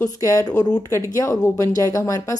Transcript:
Square और root cut गया और वो बन जाएगा हमारे पास।